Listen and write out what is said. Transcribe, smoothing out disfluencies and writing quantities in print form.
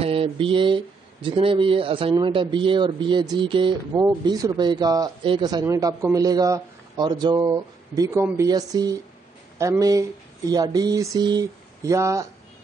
हैं बीए जितने भी असाइनमेंट है बीए और बीएजी के, वो 20 रुपये का एक असाइनमेंट आपको मिलेगा। और जो BCom, BSc, MA या डीईसी या।